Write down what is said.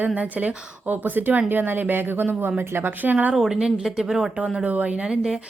എന്താ വെച്ചാൽ ഓപ്പോസിറ്റ് വണ്ടി വന്നാലേ ബാഗൊക്കെ പോകാൻ പറ്റില്ല. പക്ഷേ ഞങ്ങൾ ആ റോഡിന്റെ എൻഡിലെത്തിയപ്പോൾ ഒരു ഓട്ടോ വന്നിടുമോ, അതിനാൽ എന്റെ.